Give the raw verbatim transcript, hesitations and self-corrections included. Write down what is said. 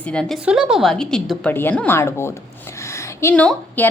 ಸುಲಭವಾಗಿ ತಿದ್ದುಪಡಿಯನ್ನು ಮಾಡಬಹುದು. ಇನ್ನು.